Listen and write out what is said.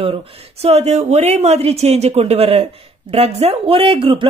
வரும். ஸோ அது ஒரே மாதிரி சேஞ்சை கொண்டு வர ட்ரக்ஸை ஒரே குரூப்ல.